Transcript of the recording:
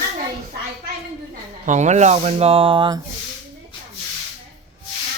สายไฟมันอยู่นั่นน่ะ ห้องมันล็อกแม่นบ่